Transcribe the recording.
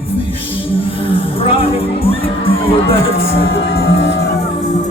Правильно, молодець.